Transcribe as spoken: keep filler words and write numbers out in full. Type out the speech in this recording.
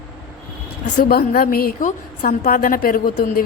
శుభంగా మీకు సంపాదన పెరుగుతుంది.